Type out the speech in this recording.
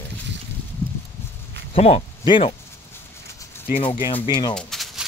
Come on, Dino. Dino Gambino.